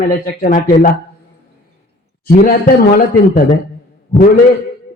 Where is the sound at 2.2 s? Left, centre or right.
Left.